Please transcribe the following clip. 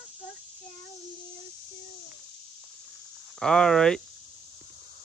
Look down there too. All right.